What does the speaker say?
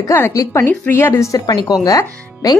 அதை கிளிக் பண்ணி ஃப்ரீயாக ரிஜிஸ்டர் பண்ணிக்கோங்க.